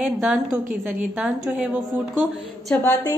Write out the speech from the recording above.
दांतों के ज़रिए। दांत जो है वो फूड को चबाते।